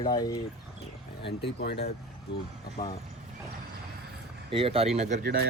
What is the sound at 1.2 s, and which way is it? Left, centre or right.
Speech, left.